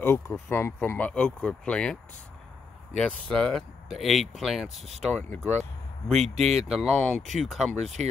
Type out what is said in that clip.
Okra from my okra plants. Yes, sir. The eggplants are starting to grow. We did the long cucumbers here.